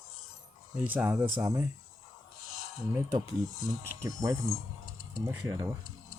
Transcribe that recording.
มี3ต่อ3ไหม มันไม่ตกอีก มันเก็บไว้ทำมะเขืออะไรวะ